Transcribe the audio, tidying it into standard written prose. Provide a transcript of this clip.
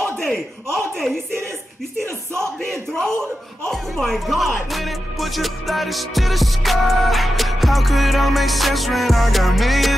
All day, all day. You see this? You see the salt being thrown? Oh my God. Put your lighters to the sky. How could I make sense when I got millions?